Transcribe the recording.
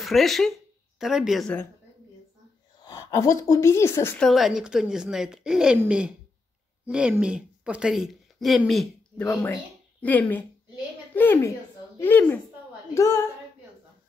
Фреши Тарабеза. А вот убери со стола, никто не знает. Лемми. Лемми. Повтори. Лемми. Два М. Лемми. Лемми. Лемми. Да.